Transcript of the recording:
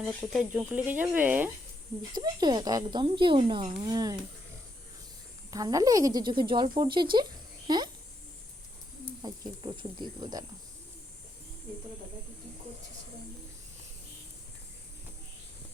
নাহলে কোথায় জোঁক লেগে যাবে, বুঝতে পারছো? একা একদম যেও না। হ্যাঁ, ঠান্ডা লেগে গেছে, চোখে জল পড়ছে যে। হ্যাঁ, আজকে একটু ওষুধ দিয়ে দেবো, দাঁড়াও। এরপরে দাদাকে কি করছিস?